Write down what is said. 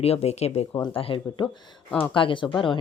Video ಬೇಕೇ ಬೇಕು ಅಂತ ಹೇಳಿಬಿಟ್ಟು ಕಾಗೆಸುಬ್ಬ ರೋಹಿಣಿ.